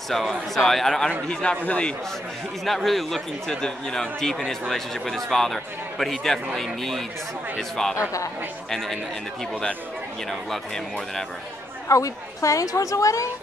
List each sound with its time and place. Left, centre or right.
0.1 s a man's voice: centre
2.6 s a man's voice: centre
7.9 s speech: left
8.6 s a man's voice: centre
11.9 s a woman's voice: left